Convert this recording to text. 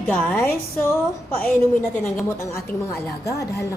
Guys, so painumin natin ng gamot ang ating mga alaga dahil.